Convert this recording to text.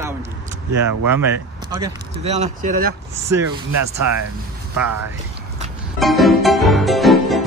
大问题。 Yeah，完美。 OK，就这样了，谢谢大家。 See you next time. Bye.